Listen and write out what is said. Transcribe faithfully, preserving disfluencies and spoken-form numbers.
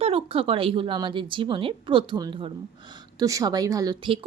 রক্ষা করাই হলো আমাদের জীবনের প্রথম ধর্ম। তো সবাই ভালো থেকো।